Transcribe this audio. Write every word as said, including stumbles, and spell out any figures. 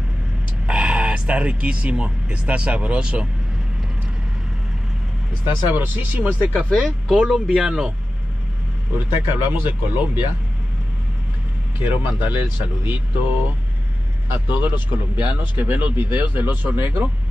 Ah, está riquísimo, está sabroso. Está sabrosísimo este café colombiano. Ahorita que hablamos de Colombia, quiero mandarle el saludito a todos los colombianos que ven los videos del Oso Negro.